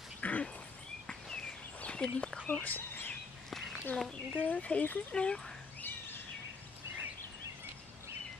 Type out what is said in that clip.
Getting closer. I'm on the pavement now.